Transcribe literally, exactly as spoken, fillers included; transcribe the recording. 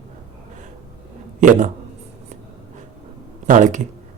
ஏன்னா நாளைக்கு.